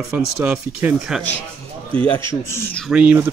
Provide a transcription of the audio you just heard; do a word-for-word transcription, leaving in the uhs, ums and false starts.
Fun stuff. You can catch the actual stream of the